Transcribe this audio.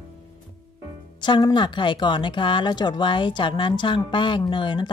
ชั่งน้ำหนักไข่ก่อนนะคะแล้วจดไว้จากนั้นชั่งแป้งเนยน้ำตา